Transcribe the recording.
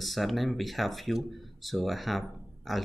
Surname we have few, so I have